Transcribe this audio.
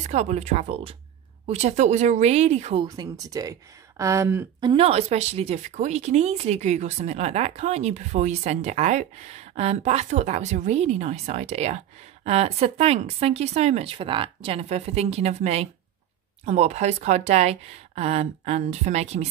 Postcard will have travelled, which I thought was a really cool thing to do. And not especially difficult. You can easily Google something like that, can't you, before you send it out? But I thought that was a really nice idea. So thank you so much for that, Jennifer, for thinking of me on World Postcard Day, and for making me